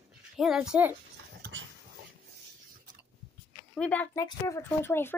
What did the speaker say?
Yeah, that's it. We'll be back next year for 2023.